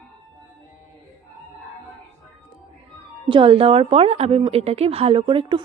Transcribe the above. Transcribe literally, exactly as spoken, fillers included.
জল দেওয়ার পর আমি এটাকে ভালো করে একটু।